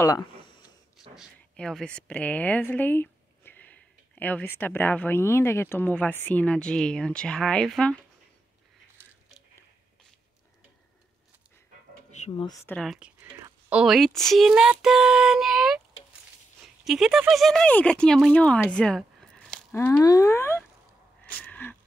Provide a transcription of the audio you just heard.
Olha lá. Elvis Presley. Elvis tá bravo ainda, que tomou vacina de antirraiva. Deixa eu mostrar aqui. Oi, Tina Turner! O que que tá fazendo aí, gatinha manhosa? Hã?